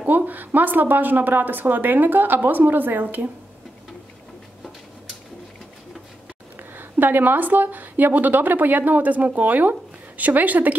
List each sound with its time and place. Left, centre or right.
0.0 s speech: right
6.7 s speech: right